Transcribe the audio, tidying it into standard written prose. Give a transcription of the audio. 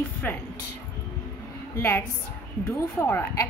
Different. Let's do for a.